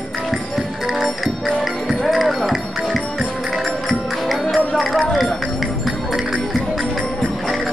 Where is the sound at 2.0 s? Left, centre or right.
Centre.